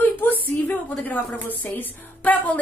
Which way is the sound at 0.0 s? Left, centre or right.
Left.